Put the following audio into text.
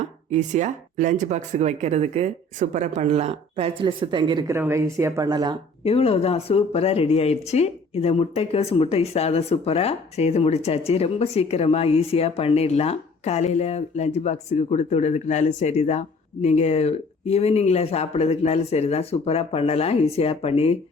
ஈஸியாக லஞ்ச் பாக்ஸுக்கு வைக்கிறதுக்கு சூப்பராக பண்ணலாம். பேச்சுலர்ஸ் தங்கி இருக்கிறவங்க ஈஸியாக பண்ணலாம். இவ்வளவுதான், சூப்பராக ரெடி ஆயிடுச்சு. இந்த முட்டைக்கோஸ் முட்டை சாதம் சூப்பராக செய்து முடிச்சாச்சு. ரொம்ப சீக்கிரமாக ஈஸியாக பண்ணிடலாம். காலையில் லஞ்ச் பாக்ஸுக்கு கொடுத்து விடுறதுக்குனாலும் சரிதான், நீங்கள் ஈவினிங்கில் சாப்பிட்றதுக்குனாலும் சரிதான். சூப்பராக பண்ணலாம், ஈஸியாக பண்ணி.